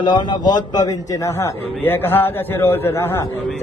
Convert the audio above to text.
లోన ఓద్భవించిన ఏకాదశి రోజున.